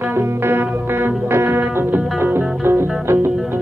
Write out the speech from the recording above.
(no speech)